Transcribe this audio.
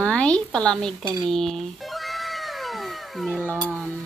May palamig kami. Melon.